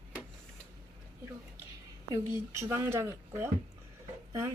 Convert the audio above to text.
이렇게 여기 주방장이 있고요. 그다음.